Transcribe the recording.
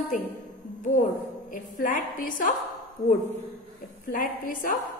Something. Board, a flat piece of wood. A flat piece of